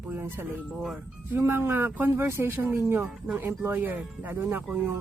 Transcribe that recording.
Po yun sa labor. Yung mga conversation ninyo ng employer, lalo na kung yung